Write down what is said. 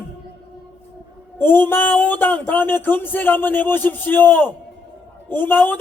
우마오당 다음에 검색 한번 해보십시오. 우마오당.